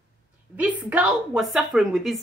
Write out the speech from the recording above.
This girl was suffering with these